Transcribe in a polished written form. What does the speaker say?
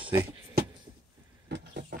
See?